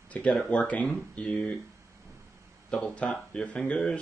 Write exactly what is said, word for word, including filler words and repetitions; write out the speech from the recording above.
To get it working, you double tap your fingers.